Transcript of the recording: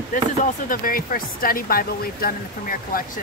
This is also the very first study Bible we've done in the Premier Collection.